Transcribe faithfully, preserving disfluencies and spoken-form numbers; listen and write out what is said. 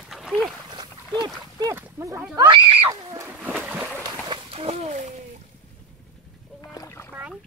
ទៀតទៀតទៀតមិនឡើយ។ បាញ់។